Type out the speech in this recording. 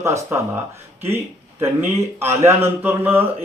असताना की त्यांनी आल्यानंतरनं.